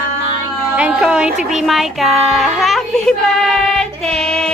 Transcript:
And going to be Micah. Happy birthday.